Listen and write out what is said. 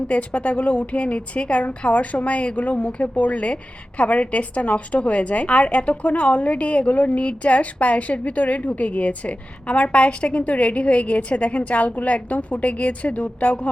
তেজপাতাগুলো উঠিয়ে নিচ্ছি, কারণ খাওয়ার সময় এগুলো মুখে পড়লে খাবারের টেস্টটা নষ্ট হয়ে যায়। আর এতক্ষণে অলরেডি এগুলোর নির্যাস পায়েসের ভিতরে ঢুকে গিয়েছে। আমার পায়েসটা কিন্তু রেডি হয়ে গিয়েছে। দেখেন চালগুলো একদম ফুটে গিয়েছে, দুধটাও ঘন।